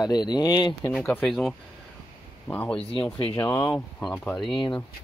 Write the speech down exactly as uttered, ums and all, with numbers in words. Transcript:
Carreirinho, que nunca fez um, um arrozinho, um feijão, uma lamparina.